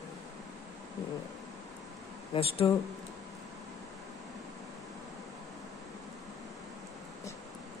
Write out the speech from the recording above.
Next.